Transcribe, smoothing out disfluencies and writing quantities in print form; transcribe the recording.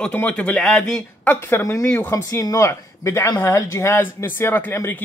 Automotive العادي، أكثر من 150 نوع بدعمها هالجهاز من السيارات الأمريكية.